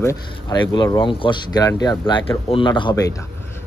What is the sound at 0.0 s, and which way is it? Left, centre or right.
Speech, centre.